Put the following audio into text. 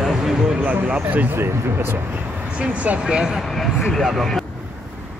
Eu vou lá de lá pra vocês verem, viu, pessoal? Filiado.